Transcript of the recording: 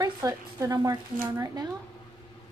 Bracelets that I'm working on right now.